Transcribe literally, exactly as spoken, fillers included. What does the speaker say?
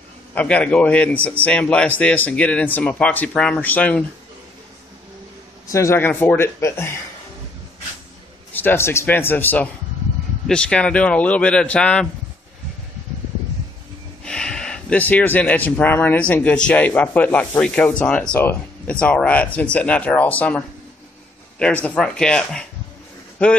I've got to go ahead and sandblast this and get it in some epoxy primer soon. As soon as I can afford it, but stuff's expensive, so just kinda doing a little bit at a time. This here's in etching primer and it's in good shape. I put like three coats on it, so it's all right. It's been sitting out there all summer. There's the front cap. Hood.